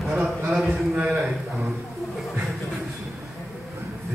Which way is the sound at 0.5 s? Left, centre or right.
Centre.